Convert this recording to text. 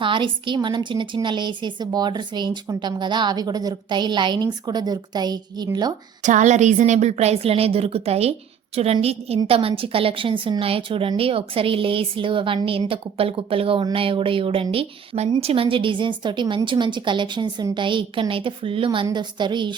సారీస్ కి మనం చిన్న చిన్న లేసెస్, బార్డర్స్ వేయించుకుంటాం కదా, అవి కూడా దొరుకుతాయి. లైనింగ్స్ కూడా దొరుకుతాయి. ఇందులో చాలా రీజనబుల్ ప్రైస్ లోనే దొరుకుతాయి. చూడండి ఎంత మంచి కలెక్షన్స్ ఉన్నాయో చూడండి. ఒకసారి లేస్లు అవన్నీ ఎంత కుప్పలు కుప్పలుగా ఉన్నాయో కూడా చూడండి. మంచి మంచి డిజైన్స్ తోటి మంచి మంచి కలెక్షన్స్ ఉంటాయి. ఇక్కడనైతే ఫుల్ మంది వస్తారు. ఈ.